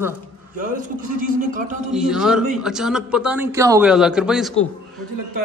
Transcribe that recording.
यार इसको किसी चीज ने काटा तो नहीं है यार? अचानक पता नहीं क्या हो गया जाकिर भाई इसको। मुझे लगता।